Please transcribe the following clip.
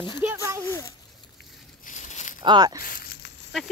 Get right here. Alright.